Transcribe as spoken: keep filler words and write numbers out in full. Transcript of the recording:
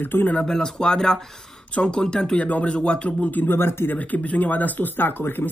Il Torino è una bella squadra, sono contento che abbiamo preso quattro punti in due partite, perché bisognava da sto stacco, perché mi